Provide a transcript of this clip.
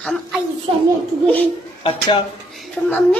हम ऐसे लेट गए। अच्छा। फिर मम्मी।